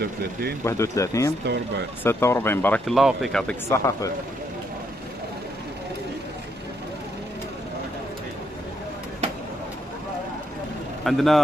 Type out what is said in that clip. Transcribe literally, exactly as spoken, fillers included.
وثلاثين واحد وثلاثين ستة وأربعين. ستة وأربعين. بارك الله فيك، يعطيك الصحة خويا. عندنا.